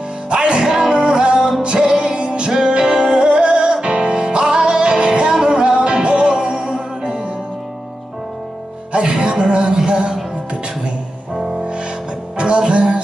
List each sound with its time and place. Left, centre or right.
0.3 s music: right
8.9 s music: right
12.4 s music: right